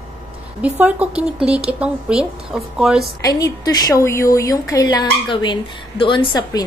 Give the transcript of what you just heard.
Before ko kiniklik itong print, of course, I need to show you yung kailangan gawin doon sa print.